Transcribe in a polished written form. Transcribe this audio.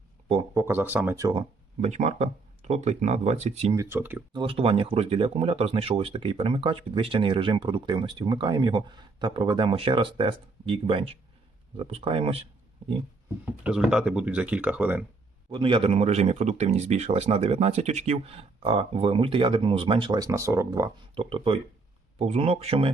По показах саме цього бенчмарка тротлить на 27%. В налаштуваннях в розділі "Акумулятор" знайшов ось такий перемикач, підвищений режим продуктивності. Вмикаємо його та проведемо ще раз тест Geekbench. Запускаємось, і результати будуть за кілька хвилин. В одноядерному режимі продуктивність збільшилась на 19 очків, а в мультиядерному зменшилась на 42. Тобто той повзунок, що ми